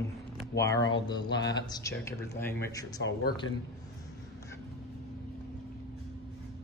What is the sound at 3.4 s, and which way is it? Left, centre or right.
Speech, left.